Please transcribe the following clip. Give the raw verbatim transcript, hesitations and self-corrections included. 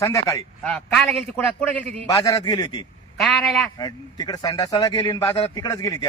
संध्याकाळी. हा, कायला गेली ती? कुठं कुठं गेली ती? बाजारात गेली होती. काय आणायला? अं, तिकडे संडासाला गेली आणि बाजारात तिकडेच गेली ती.